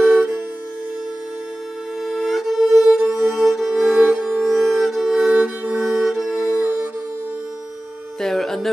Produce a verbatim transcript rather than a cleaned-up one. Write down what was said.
There are no